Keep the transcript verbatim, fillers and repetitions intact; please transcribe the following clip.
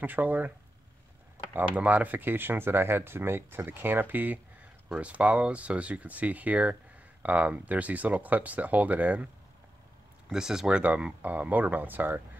Controller. Um, the modifications that I had to make to the canopy were as follows. So as you can see here, um, there's these little clips that hold it in. This is where the uh, motor mounts are.